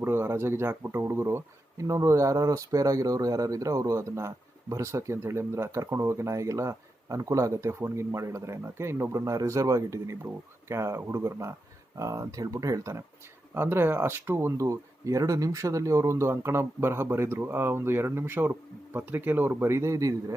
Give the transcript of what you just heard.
ರಜೆ ಗಿಜೆ ಹಾಕ್ಬಿಟ್ಟು ಹುಡುಗರು, ಇನ್ನೊಂದು ಯಾರು ಸ್ಪೇರ್ ಆಗಿರೋರು ಯಾರು ಇದ್ದರೆ ಅವರು ಅದನ್ನು ಭರಿಸೋಕ್ಕೆ ಅಂತೇಳಿ, ಅಂದ್ರೆ ಕರ್ಕೊಂಡು ಹೋಗೋಕ್ಕೆ ನಾಯಿಗೆಲ್ಲ ಅನುಕೂಲ ಆಗುತ್ತೆ ಫೋನ್ ಗೀನ್ ಮಾಡಿ ಹೇಳಿದ್ರೆ ಅನ್ನೋಕ್ಕೆ ಇನ್ನೊಬ್ಬರನ್ನ ರಿಸರ್ವ್ ಆಗಿಟ್ಟಿದ್ದೀನಿ ಇಬ್ಬರು ಹುಡುಗರನ್ನ ಅಂತ ಹೇಳ್ಬಿಟ್ಟು ಹೇಳ್ತಾನೆ. ಅಂದರೆ ಅಷ್ಟು ಒಂದು 2 ನಿಮಿಷದಲ್ಲಿ ಅವರು ಒಂದು ಅಂಕಣ ಬರಹ ಬರೆದರು. ಆ ಒಂದು 2 ನಿಮಿಷ ಅವರು ಪತ್ರಿಕೆಯಲ್ಲಿ ಅವರು ಬರೀದೇ ಇದ್ದಿದ್ದರೆ.